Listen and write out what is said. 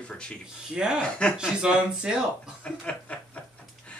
For cheap. Yeah, she's on sale.